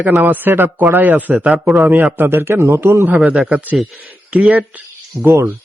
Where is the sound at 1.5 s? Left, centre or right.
Centre.